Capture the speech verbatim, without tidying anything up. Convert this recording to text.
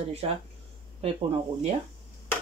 Déjà prêt mpona kolia.